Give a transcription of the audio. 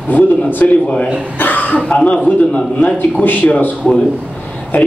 Выдана целевая, она выдана на текущие расходы.